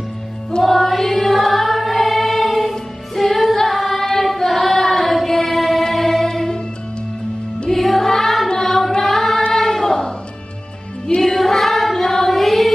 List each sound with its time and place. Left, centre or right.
0.7 s music: centre
1.4 s choir: centre
3.2 s a capella: centre
4.0 s choir: centre
7.7 s music: centre
8.6 s singing: centre
9.5 s choir: centre
11.3 s choir: centre